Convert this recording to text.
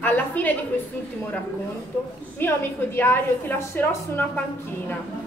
Alla fine di quest'ultimo racconto, mio amico diario, ti lascerò su una panchina.